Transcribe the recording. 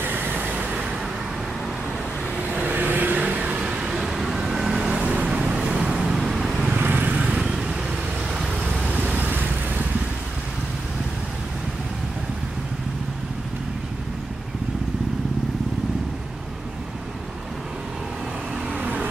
(no speech)